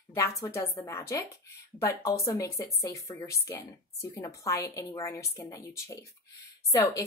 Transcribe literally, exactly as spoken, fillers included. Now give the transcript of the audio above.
That's what does the magic, but also makes it safe for your skin. So you can apply it anywhere on your skin that you chafe. So if